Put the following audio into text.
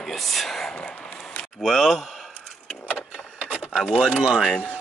Yes. Well, I wasn't lying.